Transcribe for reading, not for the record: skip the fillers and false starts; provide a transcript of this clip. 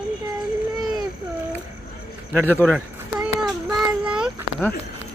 Late જતો રહે. હા.